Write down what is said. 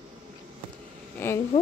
And